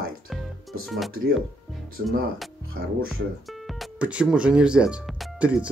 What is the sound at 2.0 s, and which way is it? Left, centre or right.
Speech, right.